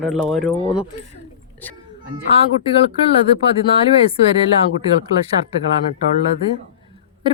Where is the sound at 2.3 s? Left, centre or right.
Centre.